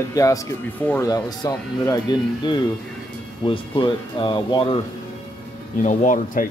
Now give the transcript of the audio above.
Gasket before. That was something that I didn't do, was put watertight.